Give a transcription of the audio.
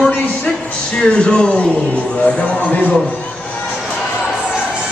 46 years old. Come on, people.